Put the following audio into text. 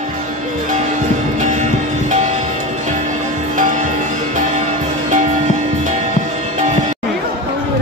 (no speech)